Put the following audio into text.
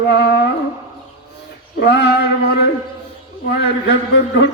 প্রাণ ভরে মায়ের খেদমত।